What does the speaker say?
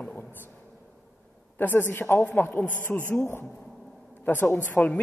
Uns, dass er sich aufmacht, uns zu suchen, dass er uns voll